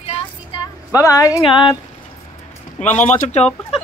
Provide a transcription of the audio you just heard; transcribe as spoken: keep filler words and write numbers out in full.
Bye-bye, ingat. Mama mo chop chop.